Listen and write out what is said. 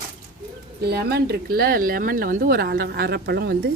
Lemon இருக்குல்ல, லெமனில் வந்து ஒரு அரை பழம் வந்து.